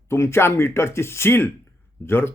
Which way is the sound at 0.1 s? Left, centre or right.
Left.